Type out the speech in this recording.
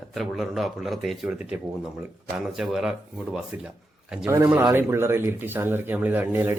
എത്ര പിള്ളേരുണ്ടോ ആ പിള്ളേരെ തേച്ച് കൊടുത്തിട്ടേ പോകും നമ്മൾ. കാരണം വെച്ചാൽ വേറെ ഇങ്ങോട്ട് ബസ്സില്ല. അങ്ങനെ നമ്മൾ ആളെയും പിള്ളേരെ ഇരുട്ടി സ്റ്റാൻഡിലിറക്കി നമ്മളിത് എണ്ണയിലടിച്ച്.